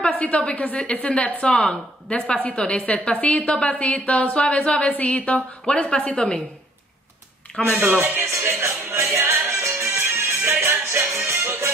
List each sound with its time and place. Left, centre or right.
0.2 s a woman's voice: left
7.6 s speech: centre
7.9 s music: right
8.5 s music: right
9.6 s music: right
9.8 s music: right